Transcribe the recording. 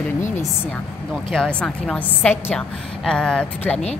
Le Nil ici, hein. Donc c'est un climat sec toute l'année.